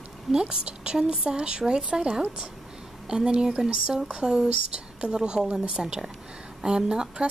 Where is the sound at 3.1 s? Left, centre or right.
Right.